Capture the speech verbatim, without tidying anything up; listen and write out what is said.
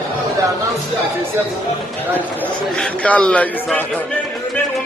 They announce at seven. Ka Allah isa. Remain, remain.